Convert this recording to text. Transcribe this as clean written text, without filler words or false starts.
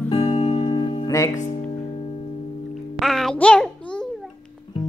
Next. Are you?